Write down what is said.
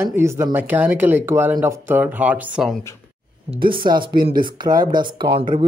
And is the mechanical equivalent of third heart sound. This has been described as contributing.